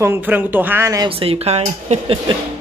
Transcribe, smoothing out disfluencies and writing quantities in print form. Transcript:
Frango torrar, né? Eu sei, o Caio.